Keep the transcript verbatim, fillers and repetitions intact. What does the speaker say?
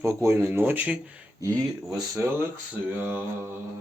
Спокійної ночі і веселих свят.